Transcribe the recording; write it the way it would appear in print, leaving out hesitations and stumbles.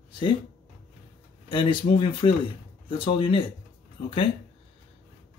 See? And it's moving freely. That's all you need, okay?